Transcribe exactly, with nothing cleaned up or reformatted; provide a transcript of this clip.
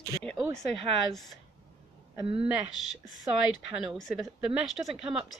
It also has a mesh side panel, so the, the mesh doesn't come up to